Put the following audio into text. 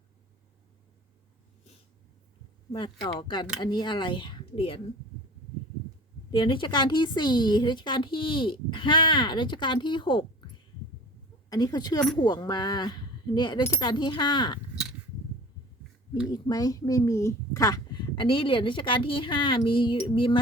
มาต่อกัน อันนี้อะไร เหรียญ รัชกาลที่4รัชกาลที่5รัชกาลที่6อันนี้เขาเชื่อมห่วงมา เนี่ยรัชกาลที่5มีอีกไหมไม่มีค่ะ อันนี้เหรียญรัชกาลที่5มีมา